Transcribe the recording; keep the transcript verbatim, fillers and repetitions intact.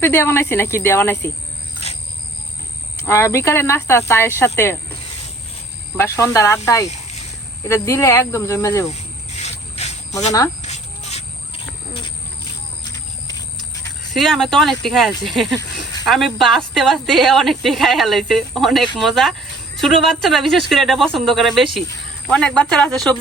দিয়ে বানাইছি না কি দিয়ে বানাইছি। আর বিকালের নাস্তা চায়ের সাথে বা সন্ধ্যার আড্ডায় এটা দিলে একদম জমে যাবো, মজা না? সে আমি তো অনেকটি খাই আছে, আমি বাঁচতে বাঁচতে অনেকটি খাই হালাইছে, অনেক মজা। ছোট বাচ্চারা বিশেষ করে এটা পছন্দ করে বেশি, অনেক বাচ্চারা আছে সবজি।